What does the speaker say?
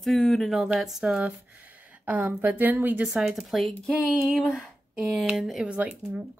Food and all that stuff. But then we decided to play a game, and it was like